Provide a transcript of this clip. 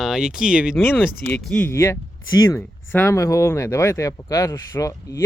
Які є відмінності, які є ціни. Саме головне, давайте я покажу, що є.